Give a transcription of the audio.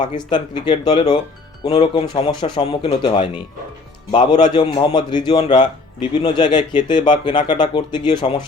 Pakistan cricket দলেরও কোনো রকম সমস্যার সম্মুখীন হতে হয়নি। বাবর আজম, মোহাম্মদ রিজওয়ানরা বিভিন্ন জায়গায় খেতে বা কেনাকাটা করতে গিয়ে সমস্যা।